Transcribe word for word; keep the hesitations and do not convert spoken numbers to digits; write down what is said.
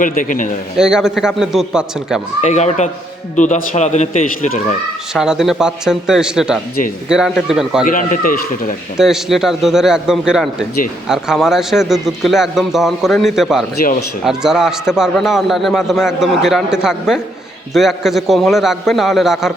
দেখে নিয়ে যাবে ভাই। এই গাভী থেকে আপনি দুধ পাচ্ছেন কেমন? এই গাভিটা দুধ আজ সারাদিনে তেইশ লিটার ভাই। সারাদিনে পাচ্ছেন তেইশ লিটার। জি, জি। গ্যারান্টি দিবেন কয় লিটার? গ্যারান্টি তেইশ লিটার একদম। তেইশ লিটার দুধের একদম গ্যারান্টি। জি। আর খামার এসে দুধ দুধগুলো একদম দহন করে নিতে পারবে। জি অবশ্যই। আর যারা আসতে পারবে না, অনলাইনের মাধ্যমে একদম গ্যারান্টি থাকবে। দুই এক কেজি কম হলে রাখবে, না হলে রাখার।